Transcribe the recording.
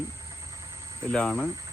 ലാണ്.